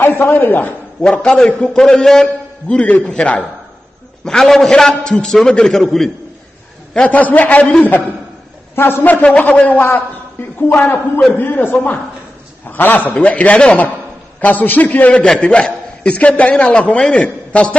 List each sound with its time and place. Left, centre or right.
0.0 s a man's voice: left
1.1 s a man's voice: centre
2.7 s a man's voice: left; by 6.1 s centre
6.9 s a man's voice: left
8.7 s a man's voice: left
9.2 s a man's voice: left